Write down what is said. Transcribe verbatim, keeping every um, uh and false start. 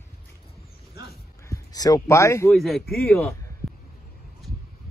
Seu pai? E depois aqui, ó.